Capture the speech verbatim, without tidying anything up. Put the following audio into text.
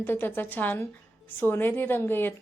तर त्याचा छान सोनेरी रंग येत.